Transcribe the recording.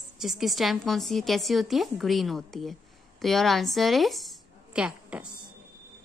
जिसकी स्टेम कौन सी कैसी होती है? ग्रीन होती है। तो your answer is cactus.